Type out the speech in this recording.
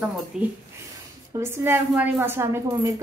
होती। बिस्मिल्लाहिर्रहमानिर्रहीम, अस्सलाम वालेकुम। उम्मीद।